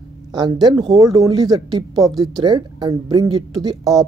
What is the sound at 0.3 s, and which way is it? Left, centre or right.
Speech, centre.